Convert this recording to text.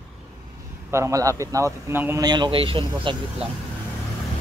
Parang malapit na ako. Titingnan ko muna yung location ko saglit lang.